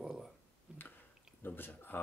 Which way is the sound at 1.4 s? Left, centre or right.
Left.